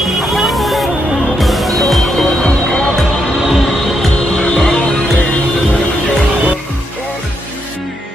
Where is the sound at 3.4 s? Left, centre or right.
Centre.